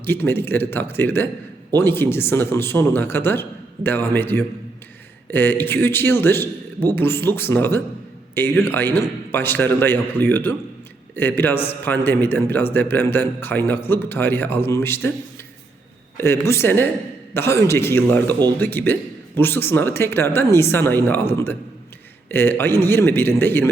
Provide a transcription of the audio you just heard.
Gitmedikleri takdirde 12. sınıfın sonuna kadar devam ediyor. 2-3 yıldır bu bursluluk sınavı Eylül ayının başlarında yapılıyordu. Biraz pandemiden, biraz depremden kaynaklı bu tarihe alınmıştı. Bu sene daha önceki yıllarda olduğu gibi bursluluk sınavı tekrardan Nisan ayına alındı. Ayın 21'inde.